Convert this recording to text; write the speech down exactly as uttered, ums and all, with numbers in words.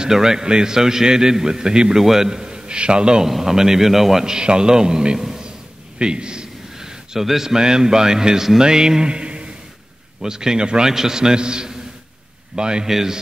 Directly associated with the Hebrew word shalom. How many of you know what shalom means? Peace. So this man, by his name, was King of Righteousness. By his